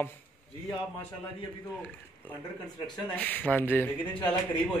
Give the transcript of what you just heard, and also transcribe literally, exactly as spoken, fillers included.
जी आप माशाल्लाह जी, अभी तो अंडर कंस्ट्रक्शन है। हाँ जी। लेकिन इंशाल्लाह करीब हो।